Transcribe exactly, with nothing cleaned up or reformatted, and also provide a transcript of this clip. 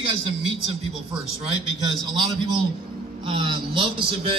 You guys to meet some people first, right? Because a lot of people uh, love this event.